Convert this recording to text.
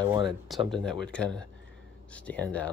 I wanted something that would kind of stand out.